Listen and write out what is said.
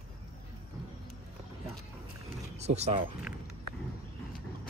Yeah. So sawa.